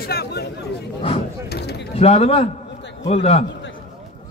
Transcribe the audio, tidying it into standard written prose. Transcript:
Ishladimi? Bo'ldi.